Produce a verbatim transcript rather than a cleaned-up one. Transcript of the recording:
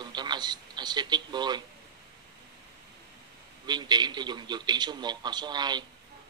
Phần trăm acetic bôi. Viên tiễn thì dùng dược tiễn số một hoặc số hai.